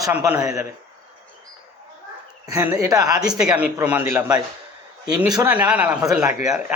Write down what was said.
সম্পন্ন হয়ে যাবে। হ্যাঁ, এটা হাদিস থেকে আমি প্রমাণ দিলাম ভাই, এমনি শোনা নানা নানা মতো লাগবে। আর।